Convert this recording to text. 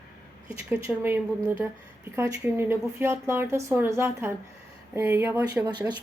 Hiç kaçırmayın bunları. Birkaç günlüğüne bu fiyatlarda, sonra zaten yavaş yavaş.